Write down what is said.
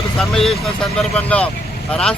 సమ్మె చేసిన సందర్భంగా రాష్ట్ర